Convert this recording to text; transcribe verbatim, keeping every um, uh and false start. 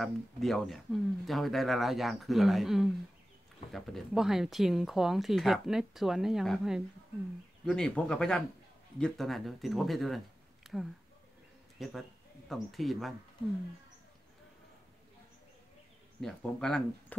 รมเดียวเนี่ย อืม จะเอาได้หลายๆอย่างคืออะไร อืม จับประเด็น บ่ให้ทิ้งของที่เฮ็ดในสวนในหยัง ครับ บ่ให้อืม อยู่นี่ผมก็พยายามยึดตัวนั้นอยู่ที่ผมเฮ็ดอยู่นั่น ค่ะ เฮ็ดว่าต้อง three in one อืม เนี่ยผมกำลัง